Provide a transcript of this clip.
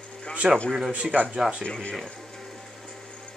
Shut up, weirdo. She got Josh in here.